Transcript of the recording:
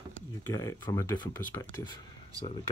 You get it from a different perspective. So the